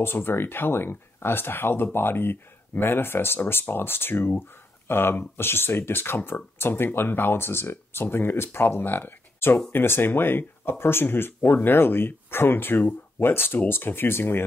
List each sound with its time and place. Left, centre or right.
0.0 s speech: left